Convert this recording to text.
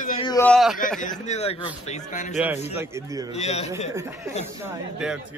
Isn't he like from Space Nine or something? Yeah, he's like Indian or something. Damn.